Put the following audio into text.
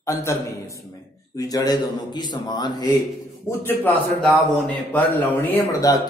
अंतर नहीं है इसमें, जड़ें दोनों की समान है। उच्च परासरण दाब होने पर लवणीय मृदा।